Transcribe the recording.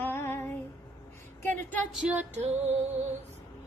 Can you touch your toes?